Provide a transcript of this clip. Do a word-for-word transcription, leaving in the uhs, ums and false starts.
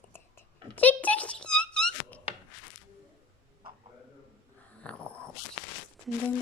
Çık çık çık çık.